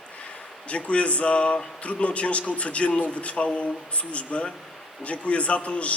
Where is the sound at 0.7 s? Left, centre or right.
Left.